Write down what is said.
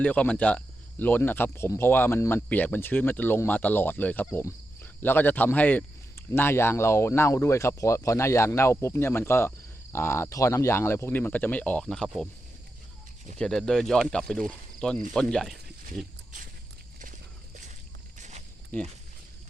เรียกว่ามันจะล้นนะครับผมเพราะว่ามันเปียกมันชื้นมันจะลงมาตลอดเลยครับผม แล้วก็จะทำให้หน้ายางเราเน่าด้วยครับพอหน้ายางเน่าปุ๊บเนี่ยมันก็ ท่อน้ำยางอะไรพวกนี้มันก็จะไม่ออกนะครับผม โอเคเดี๋ยวเดินย้อนกลับไปดูต้นใหญ่ เนี่ย